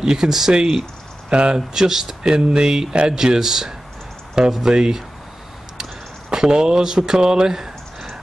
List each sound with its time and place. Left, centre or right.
0.0 s speech: centre
1.7 s speech: centre
6.3 s speech: centre